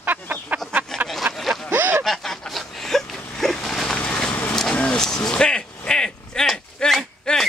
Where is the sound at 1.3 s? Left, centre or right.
Right.